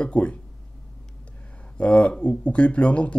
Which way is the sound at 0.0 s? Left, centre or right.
Left.